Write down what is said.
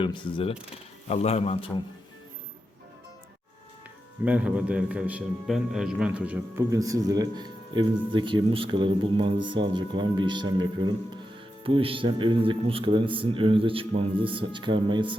Sizlere. Allah'a emanet olun. Merhaba değerli kardeşlerim, ben Ercüment Hoca. Bugün sizlere evinizdeki muskaları bulmanızı sağlayacak olan bir işlem yapıyorum. Bu işlem evinizdeki muskaların sizin önünüze çıkarmayı